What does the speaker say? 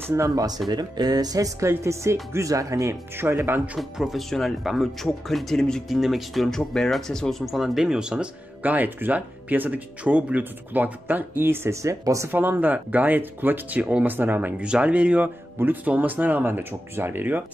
Sesinden bahsedelim. Ses kalitesi güzel. Hani şöyle ben çok profesyonel, ben böyle çok kaliteli müzik dinlemek istiyorum, çok berrak ses olsun falan demiyorsanız gayet güzel. Piyasadaki çoğu Bluetooth kulaklıktan iyi sesi. Bası falan da gayet kulak içi olmasına rağmen güzel veriyor. Bluetooth olmasına rağmen de çok güzel veriyor.